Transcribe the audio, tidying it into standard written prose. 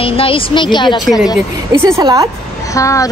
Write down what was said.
ना इसमें क्या रखा जाए? इसे सलाद। हाँ।